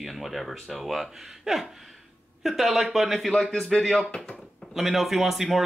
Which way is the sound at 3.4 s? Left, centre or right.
Centre.